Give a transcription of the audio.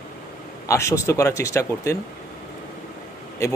আশ্বস্ত করার চেষ্টা করতেন।